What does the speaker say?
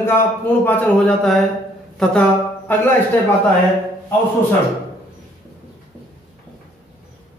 का पूर्ण पाचन हो जाता है तथा अगला स्टेप आता है अवशोषण।